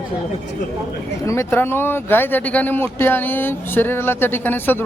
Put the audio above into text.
तर मित्रांनो, गाय त्या ठिकाणी मोठी आणि शरीराला त्या ठिकाणी सदृढ.